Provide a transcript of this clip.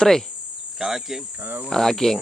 Tres. Cada quien. Cada quien.